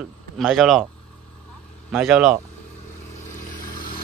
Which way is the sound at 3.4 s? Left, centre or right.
Left.